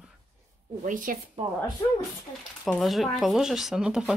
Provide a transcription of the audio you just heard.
Ой, сейчас положусь. Положишься? Ну давай.